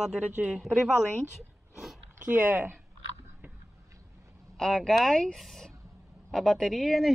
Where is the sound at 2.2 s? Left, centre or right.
Right.